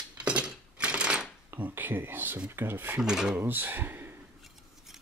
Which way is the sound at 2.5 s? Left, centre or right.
Right.